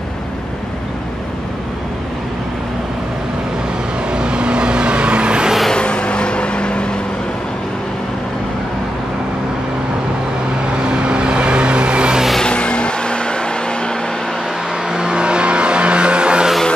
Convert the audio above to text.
(no speech)